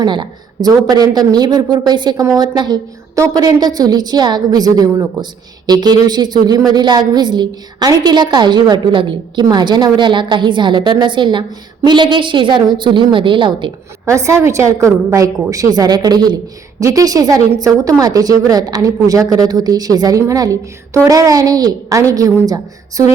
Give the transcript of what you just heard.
म्हणाला, जोपर्यंत मी भरपूर पैसे कमवत नाही तोपर्यंत चुलीची आग विझू देऊ नकोस. एके दिवशी चुलीमधील आग विझली आणि तिला काळजी वाटू लागली की माझ्या नवऱ्याला काही झालं तर नसेल ना, मी लगेच शेजारून चुलीमध्ये लावते. असा विचार करून बायको शेजाऱ्याकडे गेली, जिथे शेजारीन चौथ मातेचे व्रत आणि पूजा करत होती. शेजारी म्हणाली, थोड्या वेळाने ये आणि घेऊन जा.